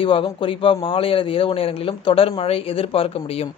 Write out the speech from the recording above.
பதிவாகும். குறிப்பாக மாலை அல்லது இரவு நேரங்களிலும் தொடர் மழை எதிர்பார்க்க முடியும்.